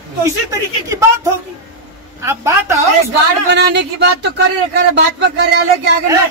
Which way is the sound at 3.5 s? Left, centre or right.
Right.